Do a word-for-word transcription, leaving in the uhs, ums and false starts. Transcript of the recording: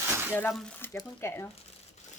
เดี๋ยวเราอย่าเพิ่งแกะเนาะ